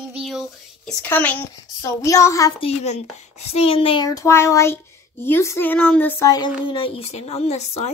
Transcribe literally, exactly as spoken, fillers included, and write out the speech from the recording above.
Reveal is coming, so we all have to even stand there. Twilight, you stand on this side, and Luna, you stand on this side.